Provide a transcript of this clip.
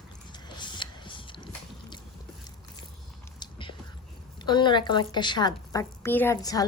অন্যরকম একটা স্বাদ, বাট বিরাট ঝাল।